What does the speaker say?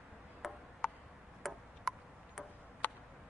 (no speech)